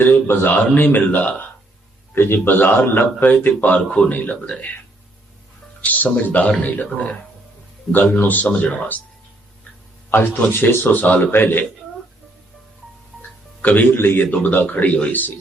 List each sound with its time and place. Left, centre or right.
0.0 s a man's voice: left
3.8 s a man's voice: centre
5.8 s a man's voice: left
10.1 s a man's voice: left
13.6 s a man's voice: left